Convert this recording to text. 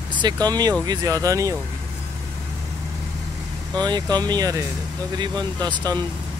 इससे कम ही होगी, ज़्यादा नहीं होगी। हाँ, ये कम ही है रेत, तकरीबन 10 टन।